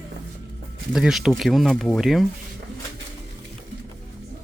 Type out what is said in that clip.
Дві штуки у наборі.